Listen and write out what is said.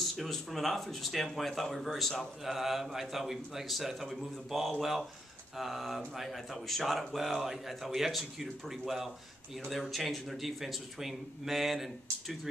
It was from an offensive standpoint, I thought we were very solid. I thought we, like I said, I thought we moved the ball well. I thought we shot it well. I thought we executed pretty well. You know, they were changing their defense between man and 2-3.